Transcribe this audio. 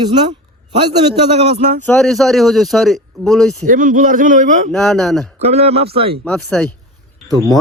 না ফাইজলামি একটা জায়গা পাস না। সরি সরি হুজুর, সরি, ভুল হইছে। এমন ভুল আর জীবন হইব? না না না। কবে মাপ চাই। মাফ চাই। তো।